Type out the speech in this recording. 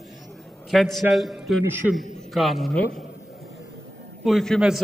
Kentsel Dönüşüm Kanunu. Bu hükümet